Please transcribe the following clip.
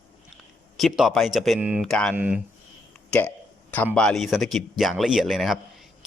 คลิปต่อไปจะเป็นการ แกะคำบาลีสันสกฤตอย่างละเอียดเลยนะครับ